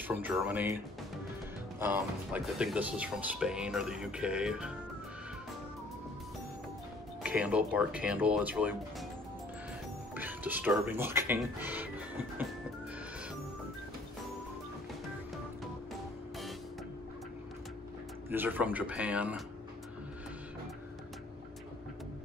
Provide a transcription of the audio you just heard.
From Germany. Like I think this is from Spain or the UK. Candle, bark candle is really disturbing looking. These are from Japan.